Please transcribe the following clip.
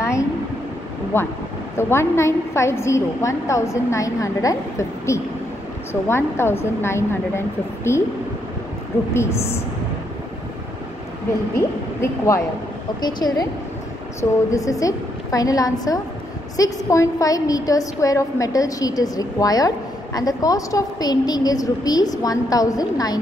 9 1. So 1950, 1950. So 1950 rupees will be required. Okay children, so this is it. Final answer. 6.5 meter square of metal sheet is required and the cost of painting is rupees 1900.